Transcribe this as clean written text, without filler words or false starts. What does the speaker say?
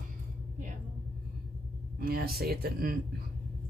Yeah. Yeah, see, it didn't.